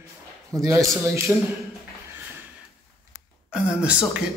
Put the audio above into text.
With the isolation, and then the socket.